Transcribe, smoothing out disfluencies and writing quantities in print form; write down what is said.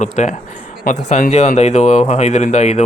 ಮತ್ತು ಸಂಜೆ ಒಂದು 5ರಿಂದ 5.